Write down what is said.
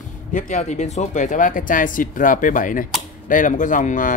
Tiếp theo thì bên shop về cho bác cái chai xịt RP7 này. Đây là một cái dòng.